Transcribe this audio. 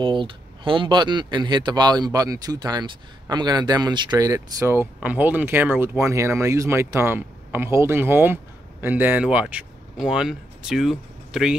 Hold home button and hit the volume button 2 times. I'm gonna demonstrate it. So I'm holding camera with one hand. I'm gonna use my thumb. I'm holding home and then watch. 1, 2, 3.